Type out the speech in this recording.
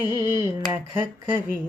നഖക്കവി.